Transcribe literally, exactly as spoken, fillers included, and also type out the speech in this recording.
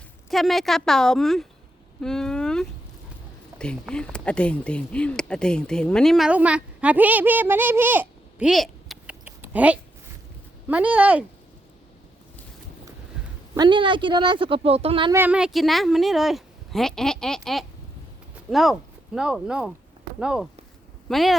ใช่ไหมครับผม อืม เต็งอะเต็งเต็งอะเต็งเต็งมานี่มาลูกมาหาพี่พี่มานี่พี่ พี่ เฮ้ย มานี่เลย มานี่เลยกินอะไรสกปรกตรงนั้นแม่ไม่ให้กินนะมานี่เลยเฮ้เฮ้เฮ้เฮ้ no no no no มานี่เลย